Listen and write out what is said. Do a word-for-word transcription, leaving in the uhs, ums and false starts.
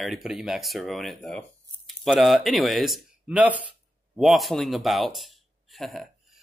I already put an Emax servo in it though. But uh, anyways, enough waffling about.